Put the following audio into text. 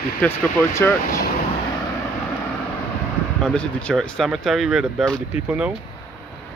Episcopal Church. And this is the church cemetery where they bury the people now.